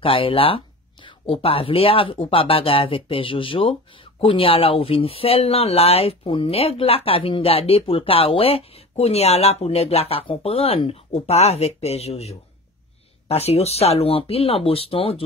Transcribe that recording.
Kay la, ou pa vle, ou pa bagay avèk Pè Jojo, kounye a la ou vin fè l nan live pou nèg la ka vin gade pou l ka wè, kounye a la pou nèg la ka konprann, ou pa avèk Pè Jojo. Pase yo sal ou anpil nan Boston.